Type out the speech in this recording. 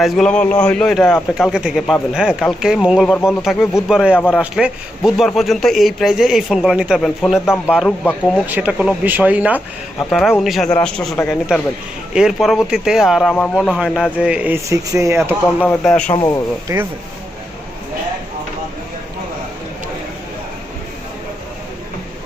প্রাইসগুলো বলা হইলো, এটা আপনি কালকে থেকে পাবেন। হ্যাঁ, কালকে মঙ্গলবার বন্ধ থাকবে, বুধবারে আবার আসলে বুধবার পর্যন্ত এই প্রাইজে এই ফোনগুলো নিতে পারবেন। ফোনের দাম বাড়ুক বা কমুক সেটা কোনো বিষয়ই না, আপনারা 19,800 টাকায় নিতে পারবেন। এর পরবর্তীতে আর আমার মনে হয় না যে এই 6-এ এত কম দামে দেওয়া সম্ভব হবে, ঠিক আছে।